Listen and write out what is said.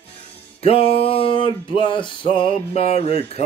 God bless America.